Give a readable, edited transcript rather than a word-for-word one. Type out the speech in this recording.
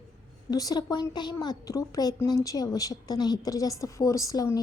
दुसरा पॉईंट आहे, मातृ प्रयत्नांची आवश्यकता नाही, तर जास्त फोर्स लावण्याची.